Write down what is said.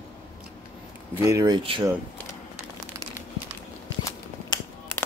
Gatorade chug.